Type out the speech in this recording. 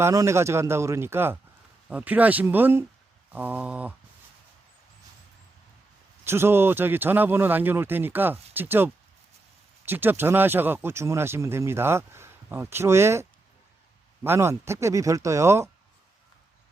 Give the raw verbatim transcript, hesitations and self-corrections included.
만 원에 가져간다 그러니까 어, 필요하신 분 어, 주소 저기 전화번호 남겨놓을 테니까 직접 직접 전화하셔갖고 주문하시면 됩니다. 어, 키로에 만 원, 택배비 별도요.